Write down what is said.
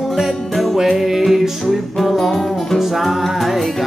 Lead the way, sweep along, 'cause I got.